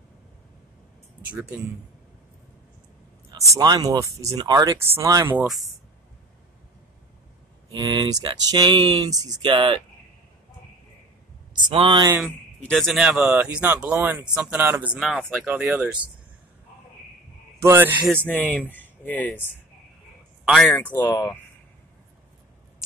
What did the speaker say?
Dripping. A slime wolf. He's an Arctic slime wolf. And he's got chains. He's got slime. He doesn't have a... He's not blowing something out of his mouth like all the others. But his name is Ironclaw.